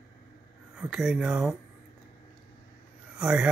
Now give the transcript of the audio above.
Okay, now I